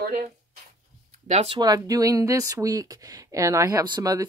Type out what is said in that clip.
That's what I'm doing this week, and I have some other